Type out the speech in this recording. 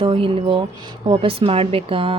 ಇಲ್ವೋ, ವಾಪಸ್ ಮಾಡಬೇಕಾ?